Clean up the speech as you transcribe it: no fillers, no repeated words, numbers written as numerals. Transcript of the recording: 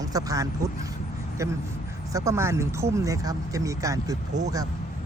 สะพานพุทธจะ สักประมาณ1 ทุ่มเนี่ยครับจะมีการจุดพลุครับ